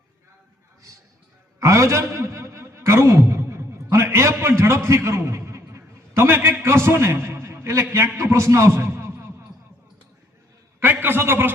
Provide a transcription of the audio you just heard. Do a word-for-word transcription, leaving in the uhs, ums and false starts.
આયોજન કરવું અને એ પણ ઝડપથી કરવું. તમે કંઈક કરશો ને એટલે ક્યાંક તો પ્રશ્ન આવશે, કંઈક કરશો તો પ્રશ્ન.